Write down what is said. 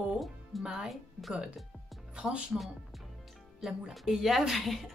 Oh my god. Franchement, la moula. Et il y avait...